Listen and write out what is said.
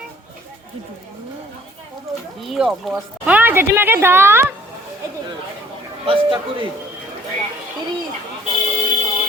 কি অবস্থা! হ্যাঁ, জেঠিমাকে দাও। 5টা 20। 30।